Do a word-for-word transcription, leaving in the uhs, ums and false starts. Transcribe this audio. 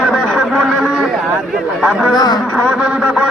দর্শক মন্ডলী, আপনারা সহযোগিতা।